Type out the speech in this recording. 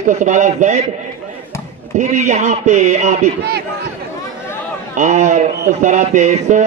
को संभाला जैद, फिर यहाँ पे आबिद और उस तरह से।